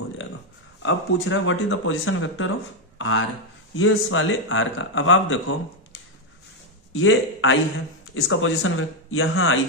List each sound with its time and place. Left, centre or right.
0.8 s a man's voice: left
6.9 s a man's voice: left